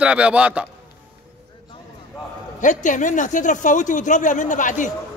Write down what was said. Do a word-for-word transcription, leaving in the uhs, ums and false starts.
اضرب يا بطل. هت يا منى، هتضرب فوتي واضربي يا منى بعديها.